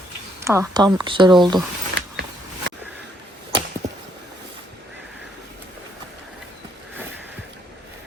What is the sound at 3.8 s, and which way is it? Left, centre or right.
Chop, right.